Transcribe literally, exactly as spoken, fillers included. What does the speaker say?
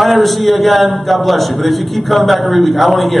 I never see you again, God bless you. But if you keep coming back every week, I want to hear.